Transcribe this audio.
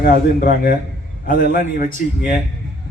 அதுன்றாங்க, அதெல்லாம் நீ வச்சுக்கிங்க.